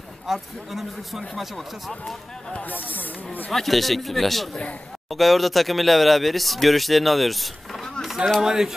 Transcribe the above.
Artık önümüzdeki son iki maça bakacağız. Teşekkürler. Nogay Orda takımıyla beraberiz. Görüşlerini alıyoruz. Selamünaleyküm.